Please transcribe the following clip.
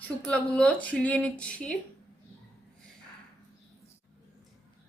শুকলাগুলো ছিলিয়ে নিচ্ছি।